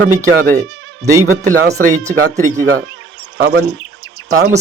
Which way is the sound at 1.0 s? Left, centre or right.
Centre.